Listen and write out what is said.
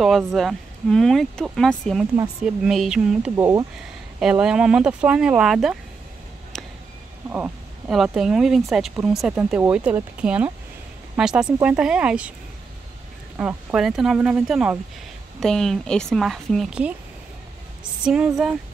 Muito macia, muito macia mesmo, muito boa. Ela é uma manta flanelada. Ó, ela tem 1,27 por 1,78, ela é pequena, mas tá R$ 50. Ó, R$ 49,99. Tem esse marfim aqui, cinza.